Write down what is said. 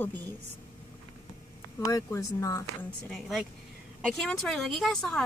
Work was not fun today. Like, I came into work, like, you guys saw how